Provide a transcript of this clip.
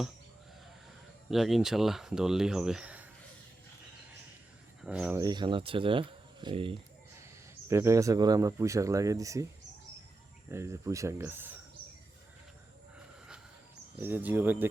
যাক ইনশাল্লাহ ধরলেই হবে। আর এইখানে হচ্ছে যে এই পেঁপে গাছে করে আমরা পুঁই শাক লাগিয়ে দিছি। এই যে পুঁই শাক গাছ, এই যে জিও ব্যাগ।